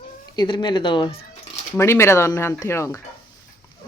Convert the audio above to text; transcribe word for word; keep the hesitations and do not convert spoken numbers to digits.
ಇದ್ರ ಮೇಲೆ ಇದಾವ, ಮಣಿ ಮೇಲೆ ಅದಾವ ಅಂತ ಹೇಳೋಂಗ.